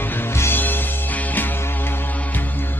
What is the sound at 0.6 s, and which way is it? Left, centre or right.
Music, left.